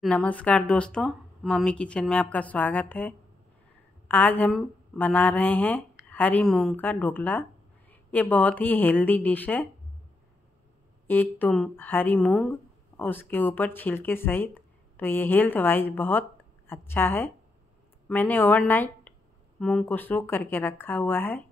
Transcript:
नमस्कार दोस्तों, mummy kitchen में आपका स्वागत है। आज हम बना रहे हैं हरी मूंग का ढोकला। ये बहुत ही हेल्दी डिश है। एक तो हरी मूंग और उसके ऊपर छिलके सहित, तो ये हेल्थ वाइज बहुत अच्छा है। मैंने ओवरनाइट मूंग को सोख करके रखा हुआ है।